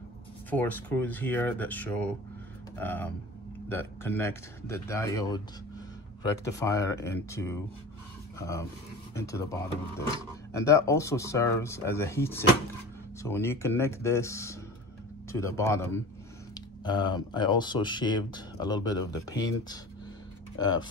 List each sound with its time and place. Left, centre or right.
0.5 s speech: centre
20.5 s speech: centre